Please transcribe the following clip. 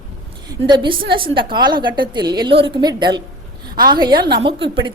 இந்த பிசினஸ் இந்த காலகட்டத்தில் எல்லோருக்குமே டல். ஆகையால் நமக்கு இப்படி.